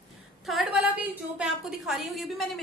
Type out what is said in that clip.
third वाला भी जो मैं आपको दिखा रही हूँ ये भी मैंने